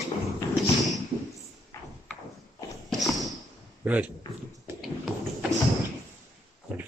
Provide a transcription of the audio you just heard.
Good.